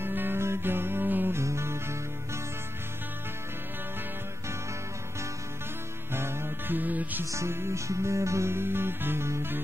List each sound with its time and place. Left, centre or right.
0.0 s music: right
1.4 s music: right
6.1 s music: right
7.2 s music: right